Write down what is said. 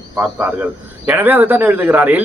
பார்த்தார்கள். எனவே அதைத்தான் எழுதுகிறார்.